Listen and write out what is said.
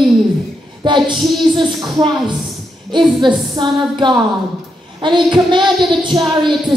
That Jesus Christ is the Son of God. And he commanded the chariot to